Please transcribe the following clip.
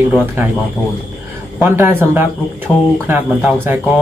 ងរាល់ថ្ងៃបងប្អូន។ ប៉ុន្តែសម្រាប់រូបឈោខ្នាតបន្តោងខ្សែក។